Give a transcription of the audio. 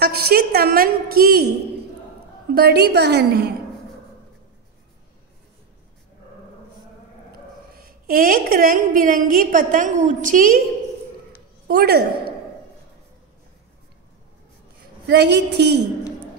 अक्षित अमन की बड़ी बहन है। एक रंग बिरंगी पतंग ऊंची उड़ रही थी।